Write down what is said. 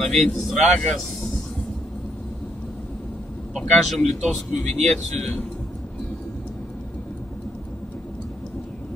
Вентис Рагас. Покажем литовскую Венецию.